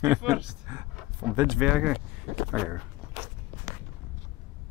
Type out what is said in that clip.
First. Van Binsbergen. Oh ja.